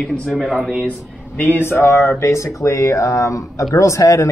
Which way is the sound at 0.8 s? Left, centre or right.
Left.